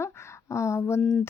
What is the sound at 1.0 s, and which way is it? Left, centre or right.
Mantra, centre.